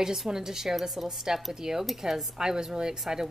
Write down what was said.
I just wanted to share this little step with you because I was really excited.